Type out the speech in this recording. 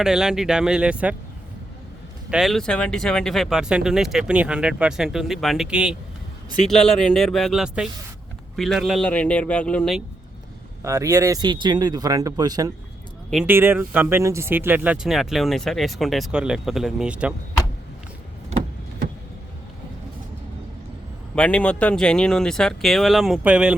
ఎలాంటి డ్యామేజ్ లేదు సార్. టైర్లు 70-75% ఉన్నాయి. స్టెప్ని 100% ఉంది. బండికి సీట్లలో రెండు ఎయిర్ బ్యాగులు వస్తాయి. పిల్లర్లలో రెండు ఎయిర్ బ్యాగులు ఉన్నాయి. రియర్ ఏసీ ఇచ్చిండు. ఇది front position. Interior company నుంచి సీట్లు ఎట్లా వచ్చినాయి అట్లే ఉన్నాయి సార్. వేసుకుంటే వేసుకోరు, లేకపోతే లేదు, మీ ఇష్టం. బండి మొత్తం జెన్యున్ ఉంది సార్. కేవలం 30,000.